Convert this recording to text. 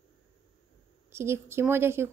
Kijiko kimoja.